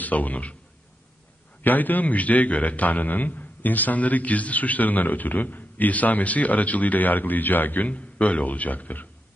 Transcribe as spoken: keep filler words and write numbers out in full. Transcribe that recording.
Savunur. Yaydığım müjdeye göre Tanrı'nın insanları gizli suçlarından ötürü İsa Mesih aracılığıyla yargılayacağı gün böyle olacaktır.